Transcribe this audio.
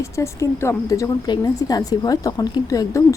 Discharge কিন্তু আমাদের যখন প্রেগন্যান্সি কনসিভ হয় তখন কিন্তু একদম।